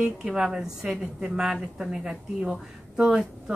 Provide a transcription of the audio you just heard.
que va a vencer este mal, esto negativo, todo esto.